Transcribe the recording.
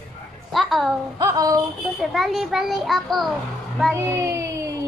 Uh-oh. Uh-oh. Bali, bali, apple. Bali. Yay!